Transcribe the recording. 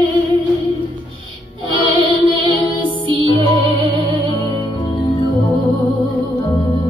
En el cielo.